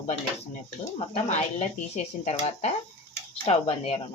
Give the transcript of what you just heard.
బంద్ చేస్తున్నప్పుడు మొత్తం ఆయిల్లో తీసేసిన తర్వాత స్టవ్ బంద్ చేయాలన్నమాట.